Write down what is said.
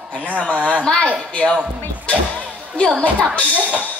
หันหน้ามา ไม่ นิดเดียว อย่ามาจับเลย